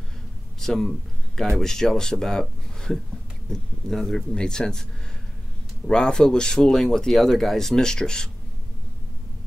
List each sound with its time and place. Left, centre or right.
0.6 s a man's voice: centre
3.4 s speech: centre
5.9 s speech: centre